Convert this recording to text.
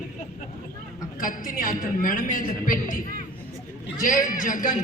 ఆ కత్తిని అతని మెడ మీద పెట్టి జై జగన్.